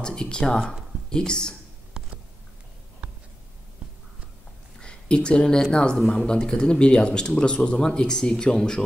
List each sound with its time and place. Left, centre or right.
0.0 s speech: centre
4.7 s speech: centre